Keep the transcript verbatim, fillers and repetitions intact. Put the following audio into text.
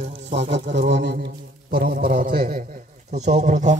સ્વાગત કરવાની પરંપરા છે. તો સૌ પ્રથમ.